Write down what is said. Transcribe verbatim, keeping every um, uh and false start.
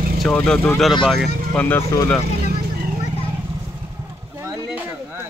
चौदह दो उधर भागे, पंद्रह सोलह।